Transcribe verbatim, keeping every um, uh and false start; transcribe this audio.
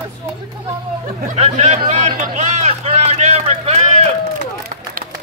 Let's have a round of applause for our new recruit.